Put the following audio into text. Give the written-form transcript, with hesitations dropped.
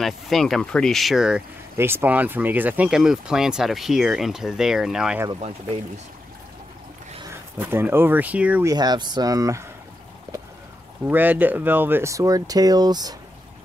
I'm pretty sure they spawned for me because I think I moved plants out of here into there, and now I have a bunch of babies. But then over here we have some red velvet swordtails.